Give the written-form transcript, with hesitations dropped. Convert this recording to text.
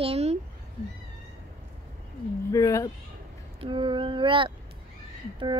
Him. Br. Br.